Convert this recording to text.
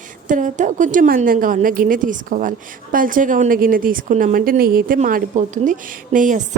తర్వాత కొంచెం మందంగా ఉన్న గిన్నె తీసుకోవాలి. పల్చగా ఉన్న గిన్నె తీసుకున్నామంటే నెయ్యి అయితే మాడిపోతుంది. నెయ్యి అస్సలు.